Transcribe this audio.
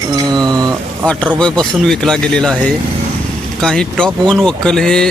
18 रुपयापासून विकला गेलेला आहे. काही टॉप वन वक्कल हे.